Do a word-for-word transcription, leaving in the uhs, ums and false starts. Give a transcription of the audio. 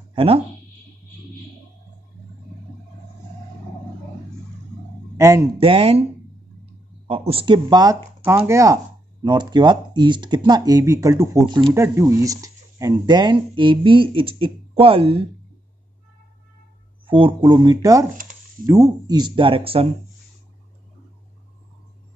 है ना। And then और उसके बाद कहां गया, नॉर्थ के बाद ईस्ट, कितना A B equal to four kilometre due east, and then A B is equal four kilometre due east direction.